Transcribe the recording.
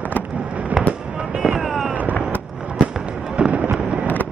Mamma mia!